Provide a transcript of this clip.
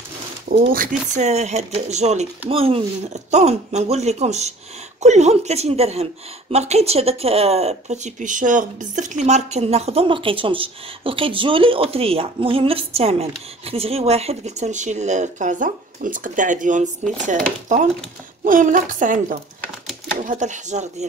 وخديت هاد جولي. المهم الطون ما نقول لكمش كلهم 30 درهم. ما لقيتش هذاك Petit Pêcheur، بزاف les marques كناخذهم ما لقيتهمش، لقيت جولي وتريا. المهم نفس الثمن. خديت غير واحد، قلت نمشي لكازا نتقدى عند يونس نيت الطون. المهم ناقص عنده. وهذا الحجر ديال.